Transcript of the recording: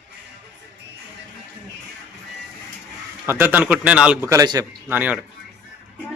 మద్దతు అనుకుంటున్నా నాలుగు బుక్కలు వేసే నానివాడు.